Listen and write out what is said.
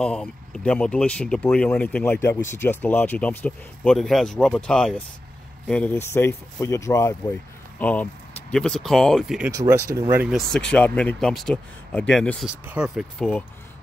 Demolition debris or anything like that, we suggest a larger dumpster, but it has rubber tires and it is safe for your driveway. Give us a call if you're interested in renting this 6-yard mini dumpster. Again, this is perfect for